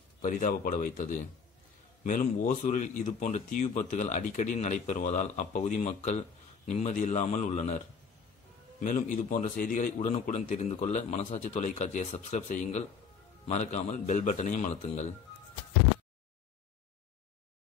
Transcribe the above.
பரிதாபப்பட வைத்தது. மேலும் ஓசூரில் இதுபோன்ற தீ விபத்துகள் அடிக்கடி நடைபெறுவதால் அப்பகுதி மக்கள் நிம்மதியில்லாமல் உள்ளனர். மேலும் இதுபோன்ற செய்திகளை உடனுக்குடன் தெரிந்து கொள்ள மனசாட்சி தொலைக்காட்சியை சப்ஸ்கிரைப் செய்யுங்கள். மறக்காமல் பெல் பட்டனையும் அழுத்துங்கள்.